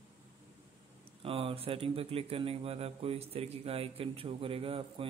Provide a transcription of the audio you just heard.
और सेटिंग पर क्लिक करने के बाद आपको इस तरीके का आइकन शो करेगा। आपको।